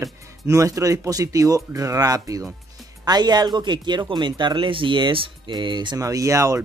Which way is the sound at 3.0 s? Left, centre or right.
Right.